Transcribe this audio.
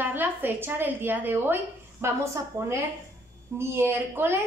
La fecha del día de hoy. Vamos a poner miércoles.